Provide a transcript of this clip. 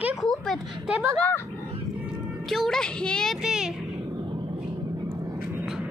खूप आहेत. ते बघा केवढं हे ते.